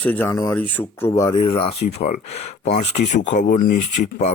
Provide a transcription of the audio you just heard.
জানুয়ারি শুক্রবারের রাশিফল, 5টি সুখবর নিশ্চিত পাবেন।